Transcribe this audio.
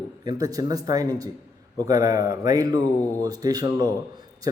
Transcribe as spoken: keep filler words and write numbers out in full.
ఎంత చిన్న స్థాయి నుంచి ఒక రైలు స్టేషన్లో.